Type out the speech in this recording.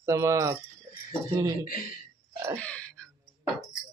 समाप्त।